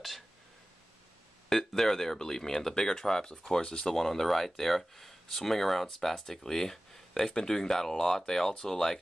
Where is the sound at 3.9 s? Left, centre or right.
Centre.